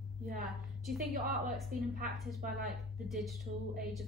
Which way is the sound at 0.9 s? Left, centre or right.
Right.